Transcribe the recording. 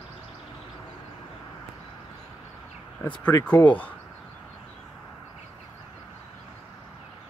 That's pretty cool.